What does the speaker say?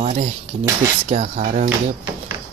हमारे गिनी पिग्स क्या खा रहे होंगे।